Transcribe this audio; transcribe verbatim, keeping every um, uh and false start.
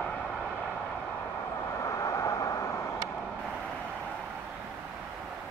(no speech)